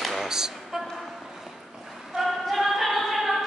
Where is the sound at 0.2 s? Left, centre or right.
Centre.